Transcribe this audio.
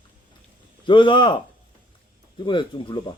조여사! 피곤해 좀 불러봐.